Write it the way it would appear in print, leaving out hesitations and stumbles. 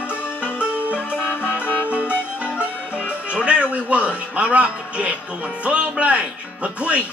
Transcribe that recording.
So there we was, my rocket jet going full blast. McQueen.